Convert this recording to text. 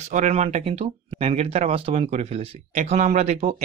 অরের মানটা কিন্তু NAND gate দ্বারা বাস্তবায়ন করে ফেলেছি। এখন আমরা দেখব।